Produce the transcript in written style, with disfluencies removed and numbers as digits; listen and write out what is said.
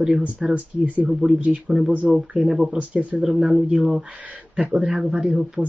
Od jeho starostí, jestli ho bolí bříško nebo zoubky, nebo prostě se zrovna nudilo, tak odreagovat jeho.